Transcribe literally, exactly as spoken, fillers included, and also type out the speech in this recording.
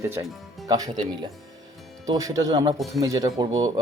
চাই, কার সাথে মিলে। তো সেটার জন্য আমরা প্রথমে যেটা করব।